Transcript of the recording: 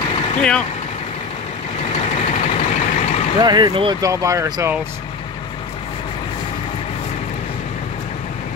You know, we're out here in the woods all by ourselves.